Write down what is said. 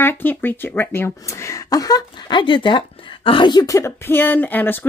I can't reach it right now. I did that. You get a pen and a